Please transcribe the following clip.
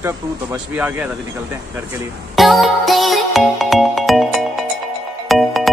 हूँ तो बस भी आ गया, अभी निकलते हैं घर के लिए।